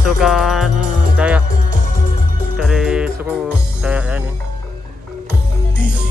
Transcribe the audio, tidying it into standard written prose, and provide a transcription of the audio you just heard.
Pasukan Dayak dari suku Dayak ya ini.